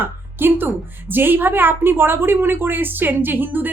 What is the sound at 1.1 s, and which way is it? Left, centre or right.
A woman's voice, right.